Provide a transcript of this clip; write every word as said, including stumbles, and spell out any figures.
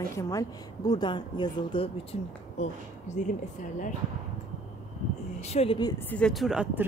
Kemal. Buradan yazıldı bütün o güzelim eserler. Şöyle bir size tur attırayım.